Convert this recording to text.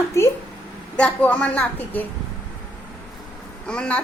নাতি দেখো, আমার নাতিকে, আমার নাতি।